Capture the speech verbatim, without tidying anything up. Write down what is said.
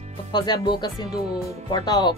Pra fazer a boca assim do, do porta-óculos.